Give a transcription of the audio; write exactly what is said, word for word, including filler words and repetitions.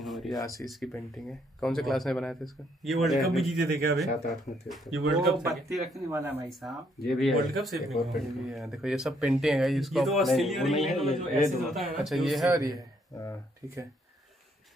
ये आशीष की पेंटिंग है। कौन से क्लास में बनाया था इसको? ये वर्ल्ड कप भी जीते थे क्या अभी? सात आठ में थे। ये वर्ल्ड कप पत्ती रखने वाला भाई साहब। ये भी है वर्ल्ड कप से ये भी है। देखो ये सब पेंटिंग है इसको। ये तो ऑस्ट्रेलिया और इंग्लैंड वाला जो ऐसे होता है ना। अच्छा ये है और ये है, हाँ ठीक है।